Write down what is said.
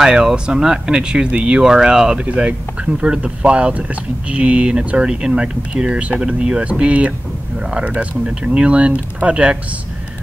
So I'm not going to choose the URL because I converted the file to SVG and it's already in my computer. So I go to the USB, I go to Autodesk Inventor Newland, Projects.